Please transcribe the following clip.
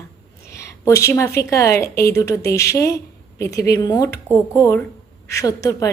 পশ্চিম আফ্রিকার এই দুটো দেশে পৃথিবীর মোট কোকোর 70%